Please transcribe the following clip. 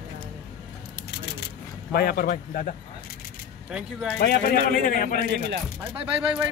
भाई यहाँ पर, भाई दादा। Thank you guys. भाई यहाँ पर नहीं देखा, यहाँ पर नहीं देखा। भाई भाई भाई भाई।